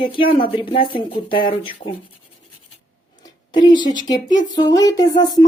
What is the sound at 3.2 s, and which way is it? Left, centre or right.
Speech, centre.